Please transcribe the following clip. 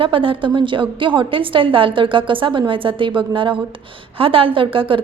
पदार्थ म्हणजे अगदी हॉटेल स्टाईल दाल तडका कसा बनवायचा ते बघणार आहोत. हा दाल तडका.